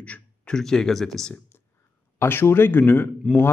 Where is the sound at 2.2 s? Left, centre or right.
Left.